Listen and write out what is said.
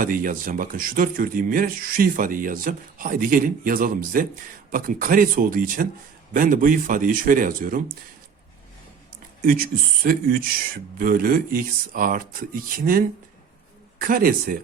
Yazacağım. Bakın şu 4 gördüğüm yere şu ifadeyi yazacağım. Haydi gelin yazalım bize. Bakın karesi olduğu için ben de bu ifadeyi şöyle yazıyorum. 3 üssü 3 bölü x artı 2'nin karesi.